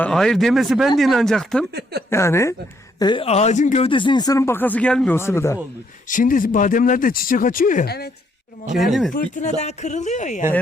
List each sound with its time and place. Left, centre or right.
0.0 s speech: centre
1.7 s speech: right
2.0 s speech: centre
6.1 s speech: left
8.7 s speech: centre
9.1 s speech: left